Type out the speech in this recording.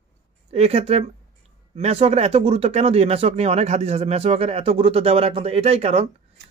এক্ষেত্রে মেসওয়াকের এত গুরুত্ব কেন দিয়ে, মেসওয়াক নিয়ে অনেক হাদিস আছে, মেসওয়াকের এত গুরুত্ব দেওয়ার একমাত্র এটাই কারণ।